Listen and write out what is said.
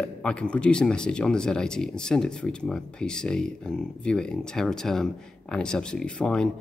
I can produce a message on the Z80 and send it through to my PC and view it in TeraTerm, and it's absolutely fine.